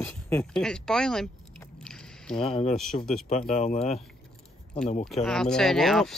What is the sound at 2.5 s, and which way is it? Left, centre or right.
Speech, centre.